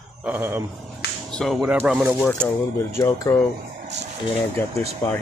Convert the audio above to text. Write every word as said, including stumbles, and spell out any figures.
Um, so whatever, I'm gonna work on a little bit of Joko, and then I've got this spot.